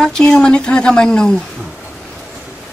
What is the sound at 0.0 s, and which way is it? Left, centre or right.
A woman's voice, centre.